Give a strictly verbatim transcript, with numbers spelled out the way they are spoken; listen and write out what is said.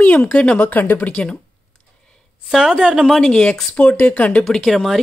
ப்ரீமியம்க்கு நம்ம கண்டுபிடிக்கணும். சாதாரணமாக நீங்கள் எக்ஸ்போர்ட்டு கண்டுபிடிக்கிற மாதிரி.